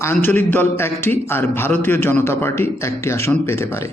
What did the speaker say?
আঞ্চলিক দল একটি আর ভারতীয় জনতা পার্টি একটি আসন পেতে পারে।